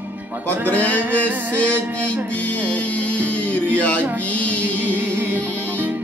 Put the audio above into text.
Παντρεύεσαι την Κυριακή.